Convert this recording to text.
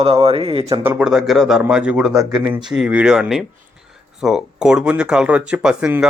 గోదావరి చింతలపూడి దగ్గర ధర్మాజిగూడ దగ్గర నుంచి ఈ వీడియో అండి. సో కోడిపుంజు కలర్ వచ్చి పసింగా.